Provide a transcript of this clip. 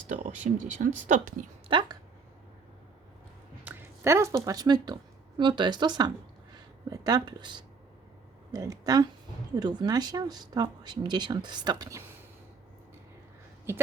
180 stopni, tak? Teraz popatrzmy tu, bo to jest to samo. Beta plus delta równa się 180 stopni. I